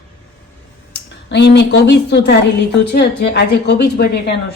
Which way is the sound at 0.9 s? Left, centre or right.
Left.